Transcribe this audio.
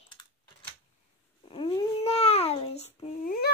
No, it's not.